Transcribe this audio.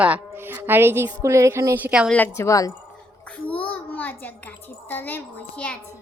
আর এই যে স্কুলের এখানে এসে কেমন লাগছে বল? খুব মজা, গাছের তলায় বসে আছি।